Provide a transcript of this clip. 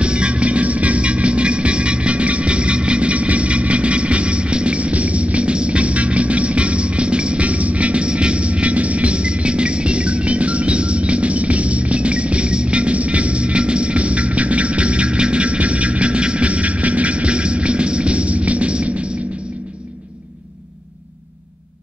(no speech)